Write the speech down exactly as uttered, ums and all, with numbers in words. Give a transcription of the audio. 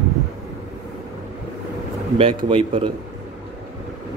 Back wiper.